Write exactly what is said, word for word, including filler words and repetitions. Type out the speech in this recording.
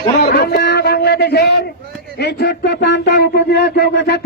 আমরা বাংলাদেশের এই ছোট্ট প্রান্ত উপজেলা চৌগাছা।